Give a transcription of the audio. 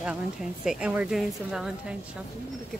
Valentine's Day, and we're doing some Valentine's shopping. Look at